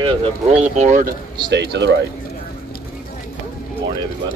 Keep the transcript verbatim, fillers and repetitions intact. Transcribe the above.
Roll aboard, stay to the right. Good morning, everybody.